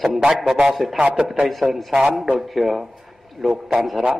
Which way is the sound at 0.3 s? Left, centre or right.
Centre.